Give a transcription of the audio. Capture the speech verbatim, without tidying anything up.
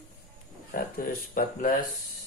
seratus empat belas.